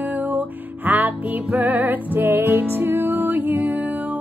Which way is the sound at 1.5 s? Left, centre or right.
Right.